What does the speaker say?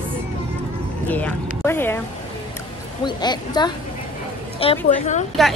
Yeah. We're here. We at the airport, huh? Got